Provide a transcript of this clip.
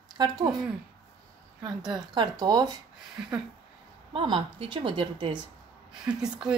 Cartofi. Ah, da. Cartofi. Mama, de ce mă derutezi? Scuze.